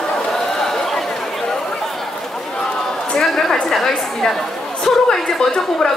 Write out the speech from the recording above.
제가 그럼 같이 나가겠습니다. 서로가 이제 먼저 뽑으라고.